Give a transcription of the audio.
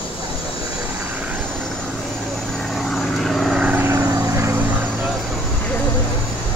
(no speech)